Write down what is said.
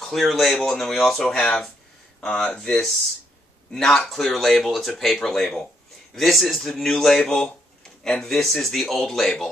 Clear label, and then we also have this not clear label. It's a paper label. This is the new label, and this is the old label.